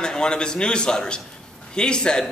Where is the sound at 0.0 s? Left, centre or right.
Centre.